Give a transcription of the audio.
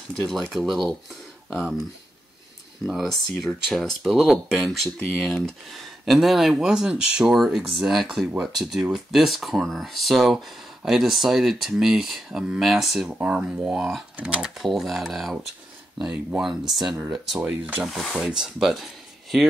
Did like a little, not a cedar chest, but a little bench at the end. And then I wasn't sure exactly what to do with this corner, so I decided to make a massive armoire, and I'll pull that out. And I wanted to center it, so I used jumper plates. But here